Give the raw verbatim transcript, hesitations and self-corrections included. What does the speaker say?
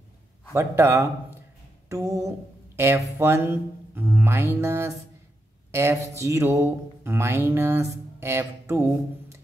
बट्टा two F one minus F zero minus F two.